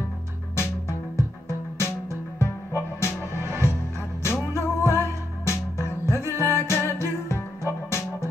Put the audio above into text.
I don't know why I love you like I do.